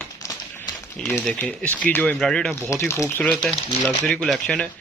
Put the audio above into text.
ये देखें, इसकी जो एम्ब्रॉयडरी है बहुत ही खूबसूरत है, लग्जरी कलेक्शन है।